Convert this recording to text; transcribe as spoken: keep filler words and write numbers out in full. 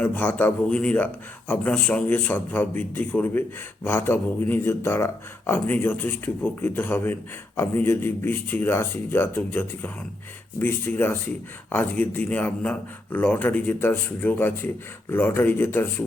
ভাতা ভগিনীরা আপনার সঙ্গে সদ্ভাব বৃদ্ধি করবে। ভাতা ভগিনীদের দ্বারা আপনি যথেষ্ট উপকৃত হবেন আপনি যদি বৃশ্চিক রাশির জাতক জাতিকা হন। বৃশ্চিক রাশি, আজকের দিনে আপনার লটারি জেতার সুযোগ আছে। লটারি জেতার।